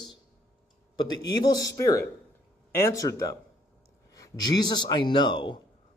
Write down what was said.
But the evil spirit answered them, "Jesus I know,